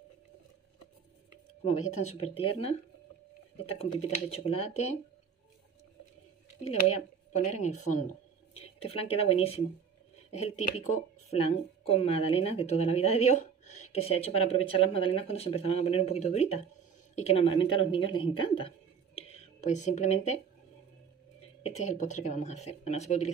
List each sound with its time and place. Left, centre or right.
2.0 s a woman's voice: left
3.6 s a woman's voice: left
6.6 s a woman's voice: left
19.1 s whispering: left
21.6 s a woman's voice: left